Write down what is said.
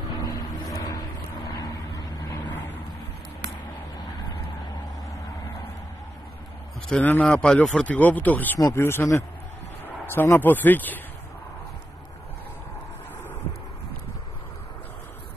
Αυτό είναι ένα παλιό φορτηγό που το χρησιμοποιούσαν σαν αποθήκη.